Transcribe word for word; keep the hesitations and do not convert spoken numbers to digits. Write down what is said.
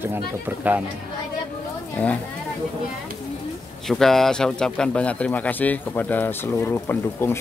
Dengan keberkahan. Ya. Juga saya ucapkan banyak terima kasih kepada seluruh pendukung.